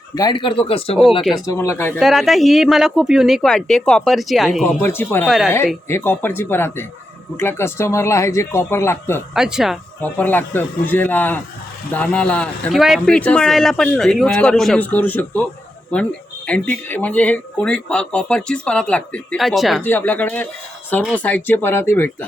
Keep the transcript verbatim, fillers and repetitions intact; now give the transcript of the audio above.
Guide करतो कस्टमरला. Okay. कस्टमरला काय काय. तर आता ही मला खूप युनिक वाटते, कॉपरची हे आहे. कॉपरची परात आहे. परात आहे. हे कॉपरची परात आहे. कुठल्या कस्टमरला आहे जे कॉपर लागतं, अच्छा कॉपर लागतं पूजेला, दानाला, त्यांना किंवा हे पीठ तांब्याच्याच- मळायला पण use करू पीठ मळायला पण यूज करू शकतो. पण अँटिक म्हणजे हे कोणी कॉपरचीच परात लागते ते. अच्छा. कॉपरची आपल्याकडे सर्व साईजचे पराती भेटतात.